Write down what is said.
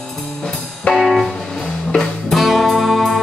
(no speech)